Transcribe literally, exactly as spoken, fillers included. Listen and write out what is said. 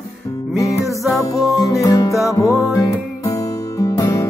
Мир заполнен тобой.